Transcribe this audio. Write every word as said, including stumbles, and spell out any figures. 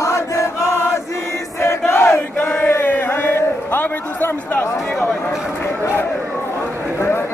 गाजी से डर गए हैं। हाँ भाई, दूसरा मिसरा सुनिएगा भाई।